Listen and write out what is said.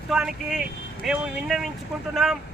ప్రభుత్వానికి మేము విన్నవించుకుంటున్నాం.